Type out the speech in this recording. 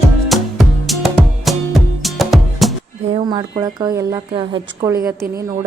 ಬೇವು ಮಾಡ್ಕೊಳಕ್ಕೆ ಎಲ್ಲ ಹೆಚ್ಕೊಳಿಗತ್ತೀನಿ. ನೋಡ.